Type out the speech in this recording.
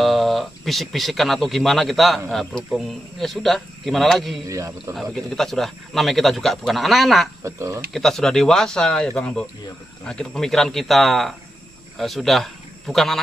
Bisik-bisikan atau gimana kita berhubung ya sudah, gimana lagi. Iya, betul. Nah, begitu kita sudah, namanya kita juga bukan anak-anak. Betul. Kita sudah dewasa ya Bang Ambo. Iya, betul. Nah, kita pemikiran kita sudah bukan anak.